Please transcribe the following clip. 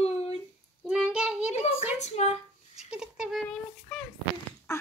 Limon gel ye Limon bakayım. kaçma. Çekirdek de bana yemek ister misin?